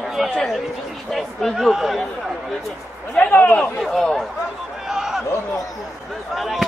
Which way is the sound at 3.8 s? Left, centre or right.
Centre.